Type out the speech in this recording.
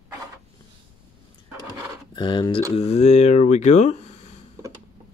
And there we go.